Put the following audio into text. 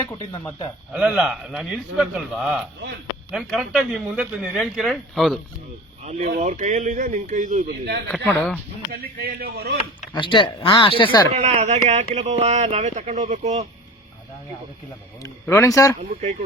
ಕೊಟ್ಟಿದ್ದು ನಾನು ಮತ್ತೆ. ಅಲ್ಲಲ್ಲ, ನಾನು ಇಳಿಸ್ಬೇಕಲ್ವಾ? ನಾನು ಕರೆಕ್ಟಾಗಿ ನೀವು ಮುಂದೆ ತಂದಿದ್ದೀನಿ. ಏನ್ ಕಿರಣ್? ಹೌದು. ಅಲ್ಲಿ ಅವ್ರ ಕೈಯಲ್ಲೂ ಇದೆ, ನಿನ್ ಕೈದು ಬಂದಿದೆ. ಕಟ್ ಮಾಡು ಅಷ್ಟೇ. ಹಾ, ಅಷ್ಟೇ ಸರ್. ಅದಾಗೆ ಹಾಕಿಲ್ಲ ಬಾವ, ನಾವೇ ತಕೊಂಡ್ ಹೋಗ್ಬೇಕು. Rolling sir. ಅಂದ್ಬಿಟ್ಟು ಕೈ.